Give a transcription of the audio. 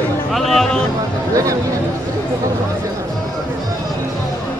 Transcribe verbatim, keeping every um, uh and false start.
Halo, halo.